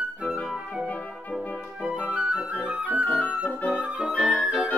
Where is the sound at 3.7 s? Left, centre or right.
Right.